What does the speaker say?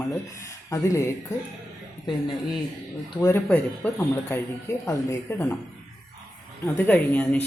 അതിലേക്ക് പിന്നെ ഈ തുവരപ്പരിപ്പ് നമ്മൾ കഴുകി അതിലേക്ക് ഇടണം. അത് കഴിഞ്ഞതിന്.